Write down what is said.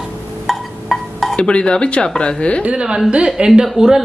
இப்படி இதை அவிச்சா பிறகு இதில் வந்து எந்த உரல்.